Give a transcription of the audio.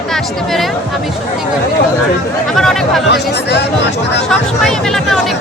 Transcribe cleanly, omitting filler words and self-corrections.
আসতে পেরে আমি সত্যি গর্বিত, আমার অনেক ভালো লেগেছে। সবসময় এই মেলাটা অনেক।